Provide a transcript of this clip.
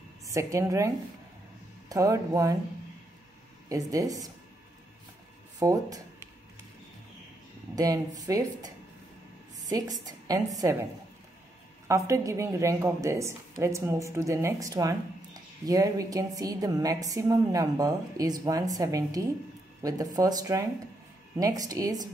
second rank, third one is this, fourth, then fifth, sixth and seventh. After giving rank of this, let's move to the next one. Here we can see the maximum number is 170 with the first rank. Next is